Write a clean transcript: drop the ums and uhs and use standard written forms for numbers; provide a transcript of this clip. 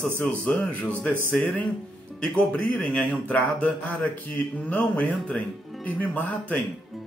Seus anjos descerem e cobrirem a entrada para que não entrem e me matem.